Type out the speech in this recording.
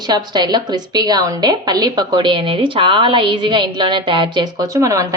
Shop స్టైల్లో క్రిస్పీగా ఉండే పల్లీ పకోడీ అనేది చాలా ఈజీగా ఇంట్లోనే తయారు చేసుకోవచ్చు. మనం అంత.